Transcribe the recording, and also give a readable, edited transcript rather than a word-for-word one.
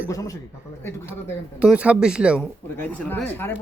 সমস্যা কি? তুমি 26 লেও। ওটা গাই দিছেন আপনি?